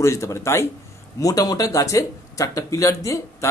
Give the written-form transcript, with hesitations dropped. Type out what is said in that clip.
পড়ে যেতে পারে। তাই মোটা মোটা গাছের চারটা পিলার দিয়ে।